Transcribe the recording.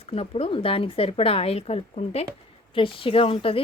చేసుకున్నప్పుడు దానికి సరిపడా ఆయిల్ కలుపుకుంటే ఫ్రెష్గా ఉంటుంది.